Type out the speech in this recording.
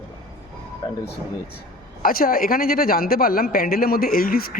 প্যান্ডেল শুরু হয়েছে। আচ্ছা, এখানে যেটা জানতে পারলাম প্যান্ডেলের মধ্যে এলইডি।